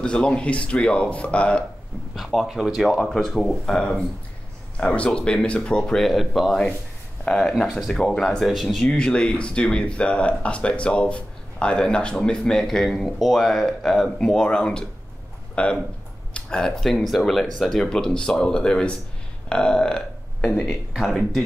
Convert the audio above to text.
There's a long history of archaeology or archaeological results being misappropriated by nationalistic organisations, usually to do with aspects of either national myth-making or more around things that relate to the idea of blood and soil, that there is in the kind of